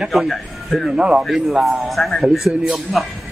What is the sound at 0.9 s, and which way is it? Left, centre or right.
Speech, centre.